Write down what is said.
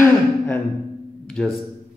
And just